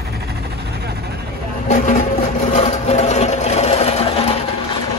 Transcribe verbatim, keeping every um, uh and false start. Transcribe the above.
(no speech)